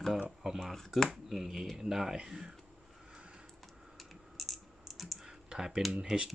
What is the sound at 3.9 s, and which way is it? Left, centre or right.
Typing, centre.